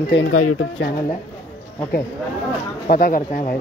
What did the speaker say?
तो इनका YouTube channel है। ओके, पता करते हैं भाई।